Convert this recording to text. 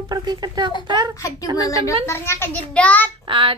Pergi ke dokter. Aduh, malah dokternya kejedot.